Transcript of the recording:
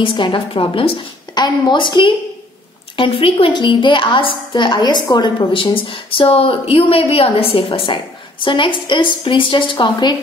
These kind of problems, and mostly and frequently they ask the IS codal provisions, so you may be on the safer side. So next is prestressed concrete.